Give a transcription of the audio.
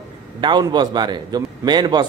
Down बस बार है, जो मेन बस।